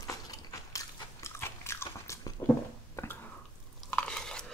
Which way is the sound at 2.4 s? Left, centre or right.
Left.